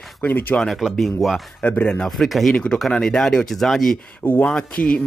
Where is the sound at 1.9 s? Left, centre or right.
Centre.